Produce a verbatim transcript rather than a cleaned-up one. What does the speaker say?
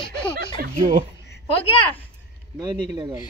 जो हो गया। नहीं निकलेगा।